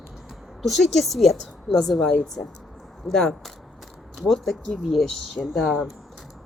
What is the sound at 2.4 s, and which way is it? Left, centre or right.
Speech, left.